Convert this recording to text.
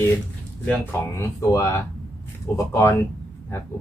เรื่องของตัว อุปกรณ์นะครับ